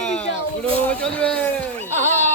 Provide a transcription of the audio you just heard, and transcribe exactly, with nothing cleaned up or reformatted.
চলবে।